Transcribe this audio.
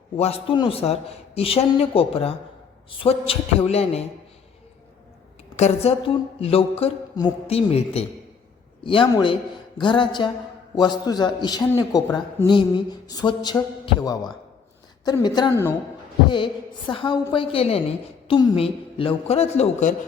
वास्तूनुसार ईशान्य कोपरा स्वच्छ ठेवल्याने कर्जातून लवकर मुक्ती मिळते. यामुळे घराच्या वास्तूचा ईशान्य कोपरा नेहमी स्वच्छ ठेवावा. तर मित्रांनो, हे 6 उपाय केल्याने तुम्ही लवकरात लवकर.